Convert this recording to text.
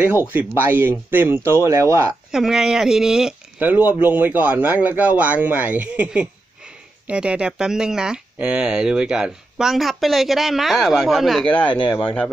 ได้60ใบเองเต็มโต๊ะแล้วอะ ทำไงอะทีนี้ แล้วรวบลงไปก่อนมั้งแล้วก็วางใหม่ เดี๋ยวแป๊บนึงนะ เออดูไปก่อน วางทับไปเลยก็ได้มั้ง วางทับไปเลยก็ได้เนี่ยวางทับ